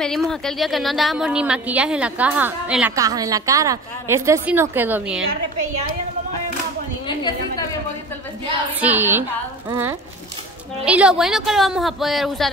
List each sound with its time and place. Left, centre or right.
0.0 s a woman's voice: centre
7.1 s a sound: centre
8.8 s a woman's voice: centre